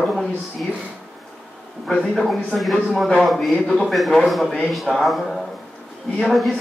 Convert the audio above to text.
Do município, o presidente da Comissão de Direitos Humanos da OAB, doutor Pedrosa também estava, e ela disse